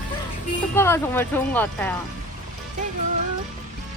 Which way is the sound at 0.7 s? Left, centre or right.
Centre.